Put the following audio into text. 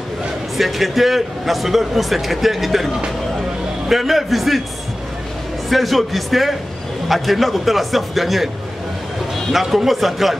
Secrétaire national ou secrétaire etali. Première visite, Serge Augustin akenda kotala Saf Daniel na Congo Central.